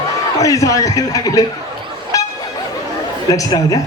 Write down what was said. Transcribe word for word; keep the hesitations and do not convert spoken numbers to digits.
काही सांगायला लागले. लक्ष राहू द्या.